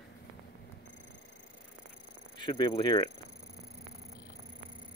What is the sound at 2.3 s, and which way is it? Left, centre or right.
Speech, centre.